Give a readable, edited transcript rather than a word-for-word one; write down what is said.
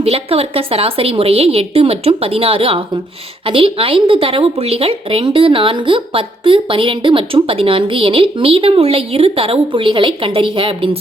விலக்க வர்க்க சராசரி முறையே 8 மற்றும் 16 ஆகும். அதில் 5 தரவு புள்ளிகள் 2, 4, 10, 12 மற்றும் 14 எனில் மீதம் உள்ள இரு தரவு புள்ளிகளை கண்டறிக அப்படின்னு.